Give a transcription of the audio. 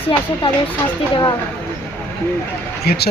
আছে তাদের শাস্তি দেওয়া হয়।